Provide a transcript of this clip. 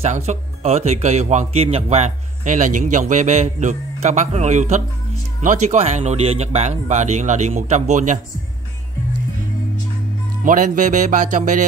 Sản xuất ở thời kỳ Hoàng Kim Nhật Vàng. Đây là những dòng VB được các bác rất là yêu thích. Nó chỉ có hàng nội địa Nhật Bản và điện là điện 100V nha. Model VB300BD.